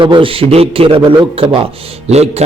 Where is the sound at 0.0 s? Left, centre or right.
Right.